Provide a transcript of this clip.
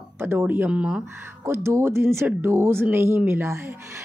पदौड़ी अम्मा को 2 दिन से डोज़ नहीं मिला है।